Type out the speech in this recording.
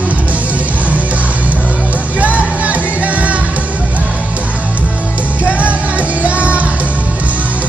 Karena dia, karena dia.